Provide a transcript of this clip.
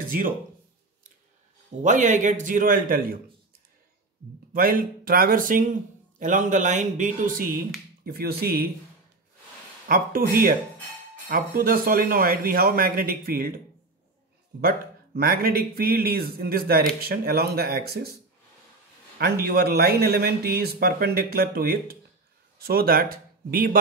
0. Why I get 0, I'll tell you. While traversing along the line B to C, if you see up to here, up to the solenoid, we have a magnetic field, but magnetic field is in this direction along the axis, and your line element is perpendicular to it, so that B